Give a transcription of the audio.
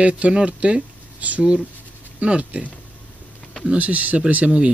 Esto norte, sur, norte. No sé si se aprecia muy bien.